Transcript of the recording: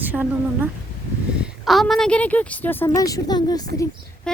Dışarıda olurlar. Almana gerek yok istiyorsan ben şuradan göstereyim.